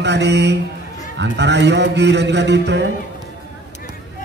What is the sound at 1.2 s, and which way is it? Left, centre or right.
A man's voice, right.